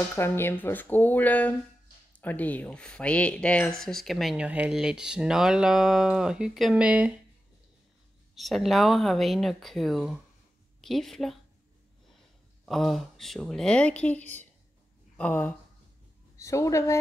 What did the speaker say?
Kom hjem fra skole, og det er jo fredag, så skal man jo have lidt snoller og hygge med. Så Laura har været inde og købe gifler og chokoladekiks og sodavand.